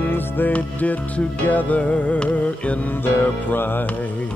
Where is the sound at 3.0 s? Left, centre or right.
Left.